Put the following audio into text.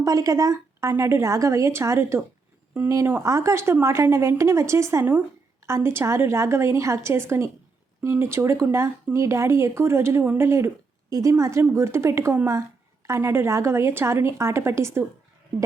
పంపాలి కదా అన్నాడు రాఘవయ్య చారుతో. నేను ఆకాష్తో మాట్లాడిన వెంటనే వచ్చేస్తాను అంది చారు రాఘవయ్యని హక్ చేసుకుని. నిన్ను చూడకుండా నీ డాడీ ఎక్కువ రోజులు ఉండలేడు, ఇది మాత్రం గుర్తుపెట్టుకోమ్మా అన్నాడు రాఘవయ్య చారుని ఆట పట్టిస్తూ.